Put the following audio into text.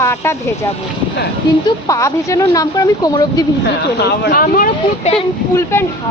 পাটা ভেজাবো, কিন্তু পা ভেজানোর নাম করে আমি কোমর অব্দি ভিজিয়ে চলে এসেছি। আমারও পুরো pant, full pant.